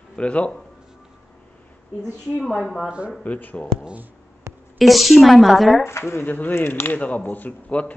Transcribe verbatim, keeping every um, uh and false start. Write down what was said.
그래서 Is she my mother? 그렇죠. Is she my mother? 그리고 이제 선생님 위에다가 뭐 쓸 것 같아?